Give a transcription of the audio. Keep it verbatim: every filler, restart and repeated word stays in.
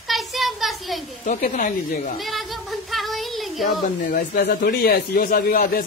कैसे हम दस लेंगे? तो कितना लीजिएगा? मेरा जो बनता है वही लेंगे। क्या बनने का इस पैसा थोड़ी है, सी ओ साहब का आदेश।